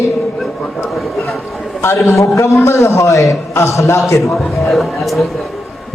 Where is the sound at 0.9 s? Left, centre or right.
Centre.